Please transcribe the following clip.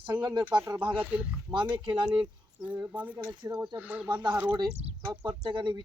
संगमनेर पाटर भागातील मामेखेल आणि मामेखेल शिरगावच्या मधला हा रोड आहे. प्रत्येकाने.